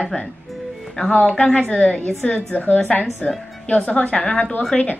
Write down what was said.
粉，然后刚开始一次只喝30，有时候想让他多喝一点。